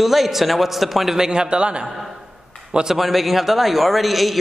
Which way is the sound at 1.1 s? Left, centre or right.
Right.